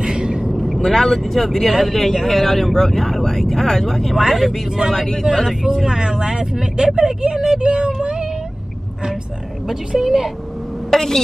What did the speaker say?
When I looked at your video the other day and you had all them broke, now I was like, gosh, why can't my daughter be more like these other YouTubers? Food line last minute? They better get in that damn lane. I'm sorry, but you seen that?